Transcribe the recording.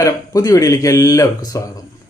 പുതിയ വീഡിയോയിലേക്ക് എല്ലാവർക്കും സ്വാഗതം.